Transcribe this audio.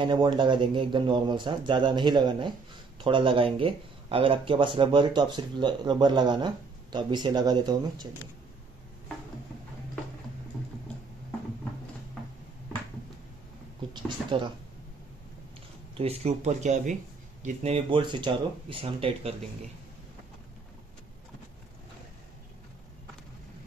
Bond लगा देंगे, एकदम नॉर्मल सा, ज़्यादा नहीं लगाना है, थोड़ा लगाएंगे। अगर आपके पास रबर है तो आप सिर्फ रबर लगाना। तो अब इसे लगा देता हूँ मैं, चलिए। कुछ इस तरह। तो इसके ऊपर क्या अभी जितने भी बोल्ट है चारों, इसे हम टाइट कर देंगे।